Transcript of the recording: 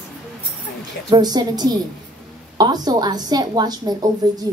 Verse 17. Also I set watchmen over you.